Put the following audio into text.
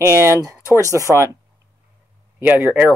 And towards the front, you have your air